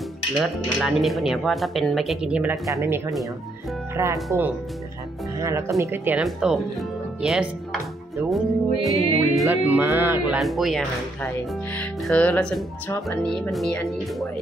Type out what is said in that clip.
เลิศร้านนี้มีข้าวเหนียวเพราะว่าถ้าเป็นเมื่อกี้กินที่มะละกาไม่มีข้าวเหนียวพร่ากุ้งนะครับแล้วก็มีก๋วยเตี๋ยวน้ำตก yes ดู เลิศมากร้านปุ้ยอาหารไทย เธอแล้วฉันชอบอันนี้มันมีอันนี้ด้วย